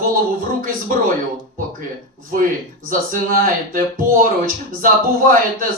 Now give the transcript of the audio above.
Голову в руки зброю, поки ви засинаєте поруч, забуваєте.